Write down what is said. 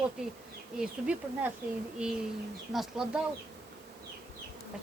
І собі принесли, і наскладав.